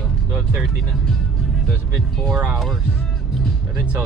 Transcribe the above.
12:30 na. So it's been 4 hours. Pero it's